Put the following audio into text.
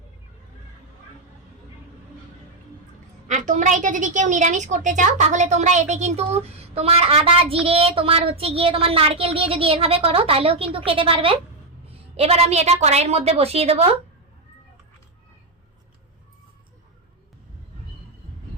আর তোমরা এটা যদি কেউ নিরামিষ করতে চাও তাহলে তোমরা এতে কিন্তু তোমার আদা, জিরে, তোমার হচ্ছে গিয়ে তোমার নারকেল দিয়ে যদি এভাবে করো তাহলেও কিন্তু খেতে পারবে। এবার আমি এটা কড়াইয়ের মধ্যে বসিয়ে দেবো।